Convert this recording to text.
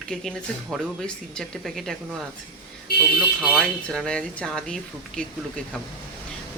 Cake এনেছে, ঘরেও বেশ 3-4টে প্যাকেট এখনও আছে, ওগুলো খাওয়াই হচ্ছে না, আজ চা দিয়ে ফ্রুট কেকগুলোকে খাবো।